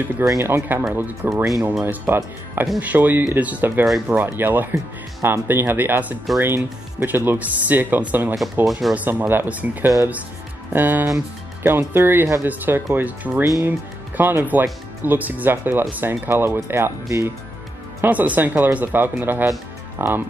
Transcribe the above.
Green. On camera it looks green almost, but I can assure you it is just a very bright yellow. Then you have the acid green, which it looks sick on something like a Porsche or something like that with some curves. Going through, you have this turquoise dream, kind of like looks exactly like the same color without the, kind of like the same color as the Falcon that I had.